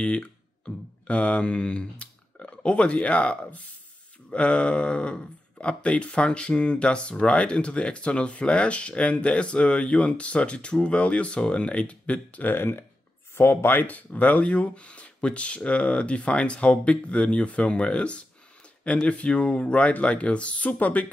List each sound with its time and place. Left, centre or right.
0.0 s mantra: left
4.3 s speech: left
12.5 s speech: left
13.8 s speech: left